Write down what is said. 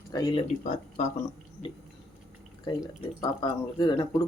கையில் இப்படி பார்க்கணும். இப்படி கையில் இப்படி பாப்பா அவங்களுக்கு வேணால்.